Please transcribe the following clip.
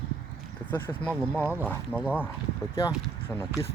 Та це щось мало, мало, мало. Хоча ще на кістку.